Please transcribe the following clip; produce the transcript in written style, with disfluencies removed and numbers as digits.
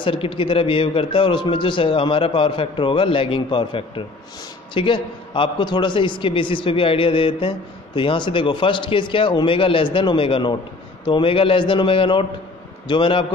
Circuit की तरह behave करता है और उसमें जो हमारा पावर फैक्टर होगा lagging power factor. ठीक है, आपको थोड़ा सा इसके बेसिस पे भी आइडिया दे देते हैं। तो यहाँ से देखो फर्स्ट केस क्या है, omega less than omega naught. तो omega less than omega naught जो मैंने आपको